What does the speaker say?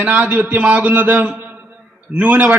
ജനാധിപത്യമാകുന്നത്. ന്യൂനപക്ഷ.